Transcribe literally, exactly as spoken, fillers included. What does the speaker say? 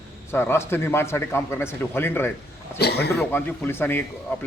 स- राष्ट्रनिर्माणासाठी काम करण्यासाठी व्हॉलेंटियर आहेत, असे व्हॉलेंटियर लोकांची पोलिसांनी एक आपल्या.